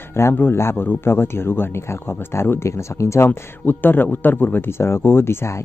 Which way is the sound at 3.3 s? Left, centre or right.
Left.